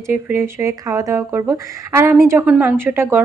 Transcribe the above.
Fresh হয়ে খাওয়া দাওয়া করব। আর আমি যখন মাংসটা গরম